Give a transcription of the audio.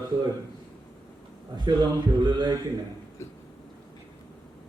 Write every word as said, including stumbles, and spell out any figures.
सण असे लावून ठेवलेलं आहे की नाही?